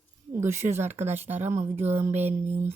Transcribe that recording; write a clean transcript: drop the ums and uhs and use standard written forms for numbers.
Görüşürüz arkadaşlar ama videolarımı beğenmeyi unutmayın.